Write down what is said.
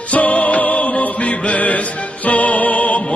Somos libres, somos.